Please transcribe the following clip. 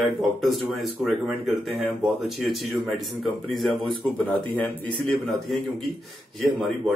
Doctors जो हैं इसको रेकमेंड करते हैं, बहुत अच्छी अच्छी जो मेडिसिन कंपनीज हैं वो इसको बनाती हैं, इसीलिए बनाती हैं क्योंकि ये हमारी बॉडी।